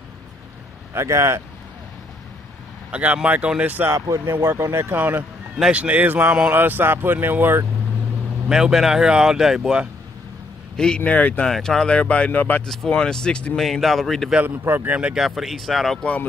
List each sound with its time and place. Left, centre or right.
0.9 s speech: right
2.9 s speech: centre
3.9 s speech: right
4.9 s speech: right
8.5 s speech: centre
11.0 s speech: centre
11.5 s speech: centre
12.6 s speech: centre
14.6 s speech: right
15.1 s speech: centre
16.0 s speech: centre